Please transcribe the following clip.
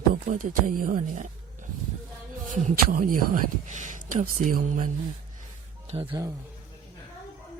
ผมก็จะใช้ยี่ห้อนี้ ชอบยี่ห้อนี้ ชอบสีของมัน เท่าๆ